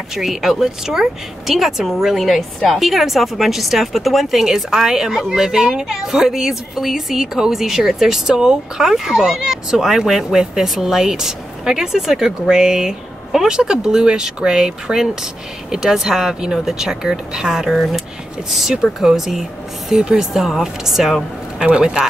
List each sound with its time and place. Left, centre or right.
0.1 s speech: centre
21.5 s speech: centre